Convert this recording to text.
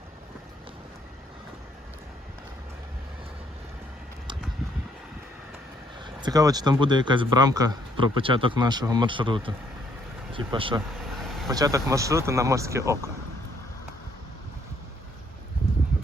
Цікаво, чи там буде якась брамка про початок нашого маршруту. Типа що початок маршруту на Морське око.